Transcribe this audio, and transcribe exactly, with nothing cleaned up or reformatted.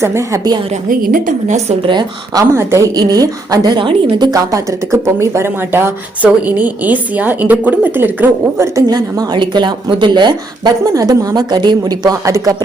செம்ம ஹாப்பி ஆகுறாங்க. என்ன தமன்னா சொல்ற? ஆமா அத்தை, இனி அந்த ராணியை வந்து காப்பாத்துறதுக்கு பொம்மை வரமாட்டா. சோ இனி ஈஸியா இந்த குடும்பத்துல இருக்கிற ஒவ்வொருத்தங்களா நம்ம அழிக்கலாம். முதல்ல பத்மநாத மாமா கதையை முடிப்போம், அதுக்கப்புறம்.